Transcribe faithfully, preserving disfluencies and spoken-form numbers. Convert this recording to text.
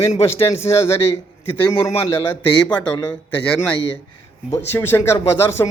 नवीन bus stand शेजारी तिथेही मुरुम आणलेला, तेही पाठवलं, त्याच्यावर नाही आहे. ब शिवशंकर बाजारसमोर.